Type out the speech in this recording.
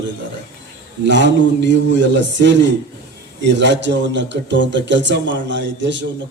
ಇದ್ದಾರೆ. ನಾನು ನೀವು ಎಲ್ಲ ಸೇರಿ ಈ ರಾಜ್ಯವನ್ನು ಕಟ್ಟುವಂಥ ಕೆಲಸ ಮಾಡೋಣ, ಈ ದೇಶವನ್ನು.